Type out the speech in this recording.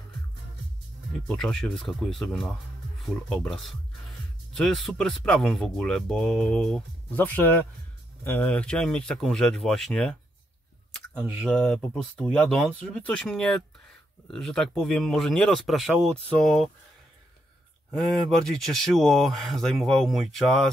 I po czasie wyskakuje sobie na full obraz. Co jest super sprawą w ogóle, bo zawsze chciałem mieć taką rzecz właśnie, że po prostu jadąc, żeby coś mnie, że tak powiem, może nie rozpraszało, co bardziej cieszyło, zajmowało mój czas.